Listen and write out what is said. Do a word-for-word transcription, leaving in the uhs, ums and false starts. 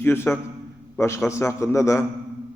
İstiyorsak başkası hakkında da.